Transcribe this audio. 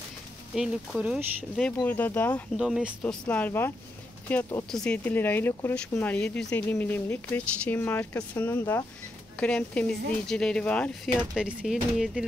50 kuruş. Ve burada da Domestoslar var. Fiyat 37 lira 50 kuruş. Bunlar 750 milimlik ve Çiçeğin markasının da krem temizleyicileri var. Fiyatları ise 27.